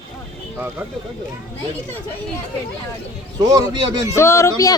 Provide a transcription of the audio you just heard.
હા, કાઢ દે, કાઢ દે. 100 રૂપિયા બેન. 100 રૂપિયા.